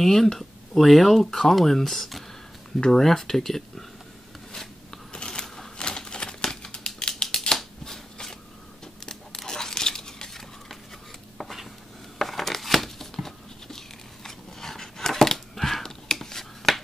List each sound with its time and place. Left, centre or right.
0.0 s speech: centre
5.1 s shuffling cards: left
5.8 s typewriter: left
7.0 s a sound: centre
7.8 s shuffling cards: centre
9.0 s crunch: centre
12.2 s a sound: centre